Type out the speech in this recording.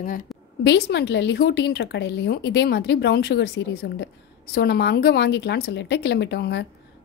பேஸ்மெண்ட்டில் லிஹோட்டின்ற கடையிலையும் இதே மாதிரி brown sugar series உண்டு. ஸோ நம்ம அங்கே வாங்கிக்கலான்னு சொல்லிட்டு கிளம்பிட்டோங்க.